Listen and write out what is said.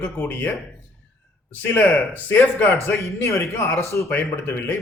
இருக்கக்கூடிய சில சேஃப்கார்ட்ஸை இன்னி வரைக்கும் அரசு பயன்படுத்தவில்லை.